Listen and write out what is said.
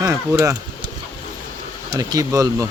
হ্যাঁ, পুরা মানে কি বলবো।